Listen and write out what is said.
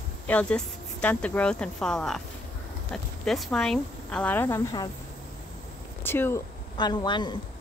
It'll just stunt the growth and fall off. Like this vine, a lot of them have two on one.